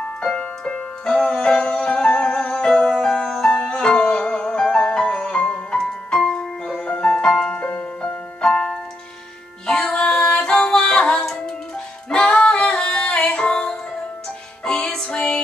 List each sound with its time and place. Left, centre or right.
0.2 s music: centre
8.4 s keyboard: centre
9.7 s music: centre
12.4 s yodeling: centre
13.5 s music: centre